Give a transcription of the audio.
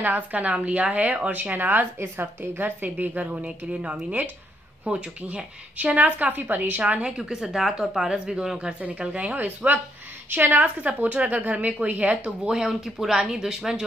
शहनाज का नाम लिया है और शहनाज इस हफ्ते घर से बेघर होने के लिए नॉमिनेट हो चुकी हैं। शहनाज काफी परेशान है क्योंकि सिद्धार्थ और पारस भी दोनों घर से निकल गए हैं और इस वक्त शहनाज के सपोर्टर अगर घर में कोई है तो वो है उनकी पुरानी दुश्मन जो।